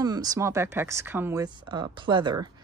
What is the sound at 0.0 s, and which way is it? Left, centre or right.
Speech, centre.